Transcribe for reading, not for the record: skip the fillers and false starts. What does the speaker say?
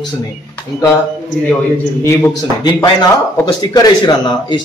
ఉన్నాయి, ఇంకా ఈ బుక్స్ ఉన్నాయి. దీనిపైన ఒక స్టిక్కర్ వేసిరన్న. ఈ